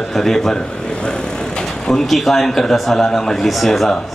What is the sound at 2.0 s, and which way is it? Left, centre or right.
A man's voice, centre.